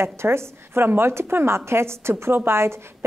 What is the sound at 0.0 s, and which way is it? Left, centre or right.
A woman's voice, right.